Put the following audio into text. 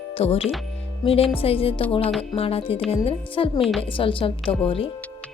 ತೊಗೋರಿ. Medium size ತೊಗೊಳಗ ಮಾಡತ್ತಿದ್ರಿ ಅಂದ್ರೆ ಸ್ವಲ್ಪ ಸ್ವಲ್ಪ ಸ್ವಲ್ಪ ತೊಗೋರಿ.